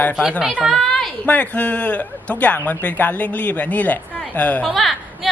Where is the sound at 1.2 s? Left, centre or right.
Centre.